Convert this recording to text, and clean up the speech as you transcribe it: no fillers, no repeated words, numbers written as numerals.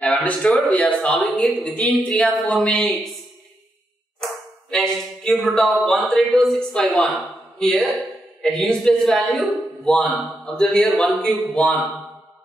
I have understood we are solving it within 3 or 4 minutes. Next, cube root of 132651. Here at units place value 1. Observe here 1 cube 1.